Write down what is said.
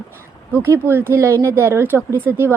ભૂખી પુલથી લઈને દેરોલ ચોકડી સુધી.